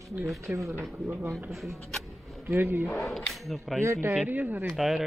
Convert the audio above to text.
ایہہ ایتھے پتہ لگو گا کاؤنٹر تے۔ ایہہ کی آ؟ ایہدا پرائس ایہہ ٹائر ہی آ سارے۔ ٹائر۔